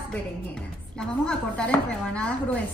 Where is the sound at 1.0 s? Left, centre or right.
Centre.